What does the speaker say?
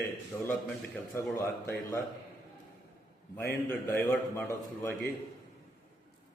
Development ಕೆಲಸಗಳು ಆಗ್ತಾ ಇಲ್ಲ. ಮೈಂಡ್ ಡೈವರ್ಟ್ ಮಾಡೋ ಸಲುವಾಗಿ.